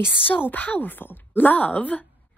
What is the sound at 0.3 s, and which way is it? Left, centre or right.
A woman's voice, left.